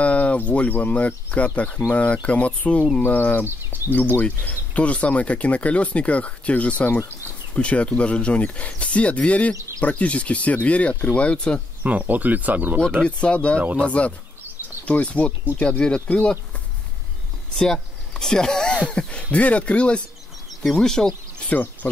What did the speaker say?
Volvo, на Катах, на Комацу, на любой. То же самое, как и на колесниках, тех же самых, включая туда же Джоник. Все двери, практически все двери открываются. Ну, от лица, грубо говоря, от лица, да, вот назад. Так. То есть вот у тебя дверь открыла, вся. Дверь открылась, ты вышел, все.